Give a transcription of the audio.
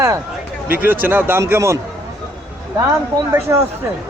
বিক্রি হচ্ছে না? দাম কেমন? দাম কম বেশি হচ্ছে।